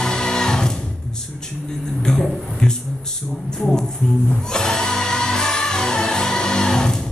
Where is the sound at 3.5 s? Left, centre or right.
Centre.